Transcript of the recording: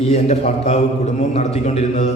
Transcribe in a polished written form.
ഈ എന്റെ ഭർത്താവ് കുടുംബം നടത്തിക്കൊണ്ടിരുന്നത്.